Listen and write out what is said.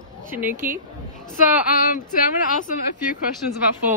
Shanuki. So today I'm going to ask them a few questions about